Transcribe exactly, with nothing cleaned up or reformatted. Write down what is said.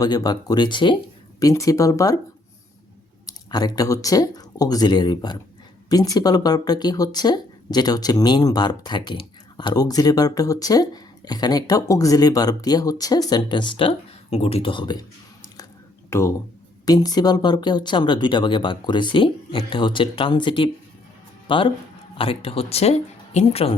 ভাগে ভাগ করেছি, প্রিন্সিপাল ভার্ব, আরেকটা হচ্ছে auxiliary verb. Principal ভার্বটা কি হচ্ছে? যেটা হচ্ছে মেইন ভার্ব থাকে, আর অক্সিলিয়ারি ভার্বটা হচ্ছে এখানে একটা অক্সিলিয়ারি ভার্ব দিয়ে হচ্ছে সেন্টেন্সটা গঠিত হবে। তো প্রিন্সিপাল ভার্বকে হচ্ছে আমরা দুইটা ভাগে ভাগ করেছি, একটা হচ্ছে ট্রানজিটিভ ভার্ব, আরেকটা হচ্ছে ইনট্রানজিটিভ।